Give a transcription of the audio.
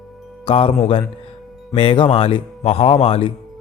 കാർമുകൻ, മേഘമാലി, മഹാമാലി.